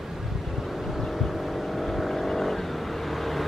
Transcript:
(no speech)